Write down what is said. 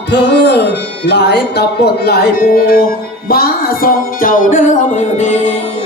เภอหลายตำบลหลายหมู่ มาส่งเจ้าเด้อมื้อนี้